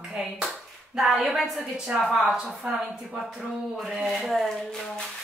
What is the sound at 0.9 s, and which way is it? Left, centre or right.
A woman's voice, centre.